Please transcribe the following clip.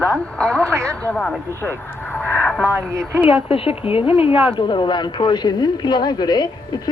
Avrupa'ya devam edecek. Maliyeti yaklaşık 20 milyar dolar olan projenin plana göre